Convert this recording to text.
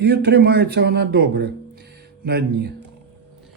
І тримається вона добре на дні.